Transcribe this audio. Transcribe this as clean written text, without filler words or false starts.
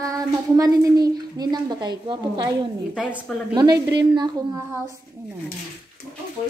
Mahumanin ni Ninang ba kay gwapo kaayo ni. Tiles pala. Mo na dream na ako nga house, Ninang.